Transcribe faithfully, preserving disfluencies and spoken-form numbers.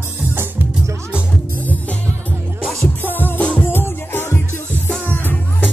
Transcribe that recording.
I should probably warn you I'll be just fine.